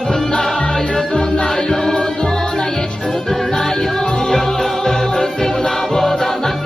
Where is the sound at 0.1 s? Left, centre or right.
Left.